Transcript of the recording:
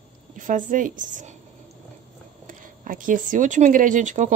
E fazer isso. Aqui, esse último ingrediente que eu